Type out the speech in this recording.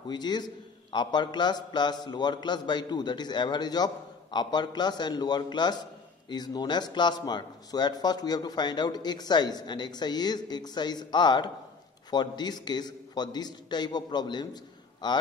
Which is upper class plus lower class by 2, that is average of upper class and lower class is known as class mark. So at first we have to find out xi's, and xi is, xi's are for this case, for this type of problems are.